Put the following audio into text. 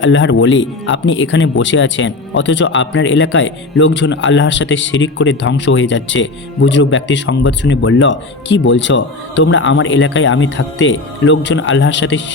আল্লাহর ওলি, আপনি এখানে বসে আছেন, অথচ আপনার এলাকায় লোকজন আল্লাহর সাথে শিরিক করে ধ্বংস হয়ে যাচ্ছে। বুজরুক ব্যক্তি সংবাদ শুনে বলল, কি বলছো তোমরা? আমার এলাকায় আমি থাকতে লোকজন আল্লাহর সাথে